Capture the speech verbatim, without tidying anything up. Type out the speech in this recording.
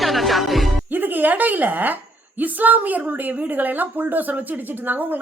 இதுக்கு இடையில இஸ்லாமியர்களுடைய வீடுகளை எல்லாம் புல்டோசர் வச்சு இடிச்சிட்டு இருந்தாங்க. உங்களுக்கு.